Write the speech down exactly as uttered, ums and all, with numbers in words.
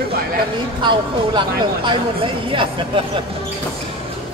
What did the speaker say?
ตอนนี้เข่าเข่าหลังเหลือไปหมดแล้วไอ้เหี้ย